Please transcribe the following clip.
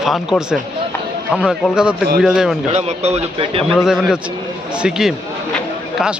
Fun করছেন। আমরা কলকাতাতে ঘুরে যাইবেন, আমরা যাইবেন সিকিম। কাশ।